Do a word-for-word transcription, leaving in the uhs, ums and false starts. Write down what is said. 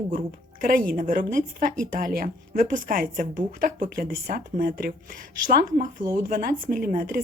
Group. Країна виробництва Італія. Випускається в бухтах по п'ятдесят метрів. Шланг Magflow дванадцять міліметрів.